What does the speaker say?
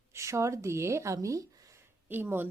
সর দিয়ে আমি এই মন্ত্র।